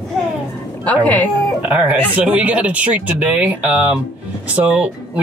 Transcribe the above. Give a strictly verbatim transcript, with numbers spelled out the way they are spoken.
Okay. All right, so we got a treat today. Um, so we.